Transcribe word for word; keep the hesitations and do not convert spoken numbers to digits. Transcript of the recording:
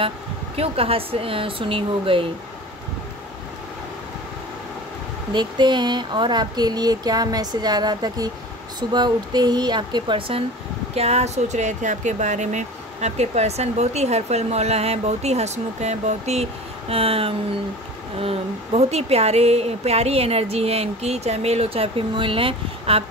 क्यों कहा सुनी हो गई। देखते हैं और आपके लिए क्या मैसेज आ रहा था कि सुबह उठते ही आपके पर्सन क्या सोच रहे थे आपके बारे में। आपके पर्सन बहुत ही हरफल मौला हैं, बहुत ही हंसमुख हैं, बहुत ही बहुत ही प्यारे प्यारी एनर्जी है इनकी, चाहे मेल हो चाहे फीमेल है। आप।